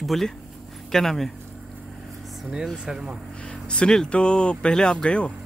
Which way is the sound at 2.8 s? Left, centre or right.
Centre.